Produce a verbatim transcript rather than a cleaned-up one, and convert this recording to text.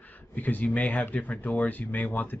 because you may have different doors. You may want the